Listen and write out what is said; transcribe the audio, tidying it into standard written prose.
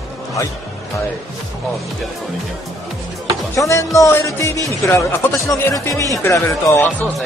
はい。はい。見ての通り。去年の LTB に比べ、今年の LTB に比べると、そうですね。